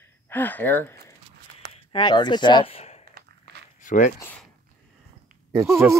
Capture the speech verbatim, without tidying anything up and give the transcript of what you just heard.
Here. All right, switch set. Off. Switch. It's just.